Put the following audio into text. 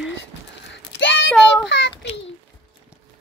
Daddy puppy.